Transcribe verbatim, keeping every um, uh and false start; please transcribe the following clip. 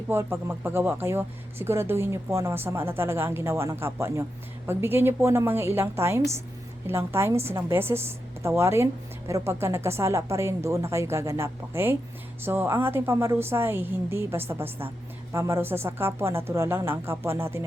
Pag magpagawa kayo, siguraduhin nyo po na masama na talaga ang ginawa ng kapwa nyo. Pagbigyan nyo po ng mga ilang times, ilang times, ilang beses, patawarin. Pero pagka nagkasala pa rin, doon na kayo gaganap, okay? So, ang ating pamarusa ay hindi basta-basta. Pamarusa sa kapwa, natural lang na ang kapwa natin.